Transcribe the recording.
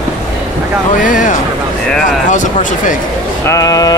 Oh, yeah. Yeah. How is it partially fake?